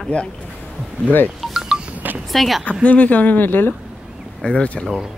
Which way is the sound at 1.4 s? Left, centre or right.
Centre.